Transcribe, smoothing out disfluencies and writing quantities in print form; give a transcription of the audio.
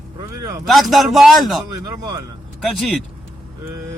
Провіряв. Так нормально? Взяли, нормально. Кажіть.